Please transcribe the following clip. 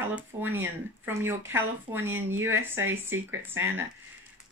Californian, from your Californian USA Secret Santa.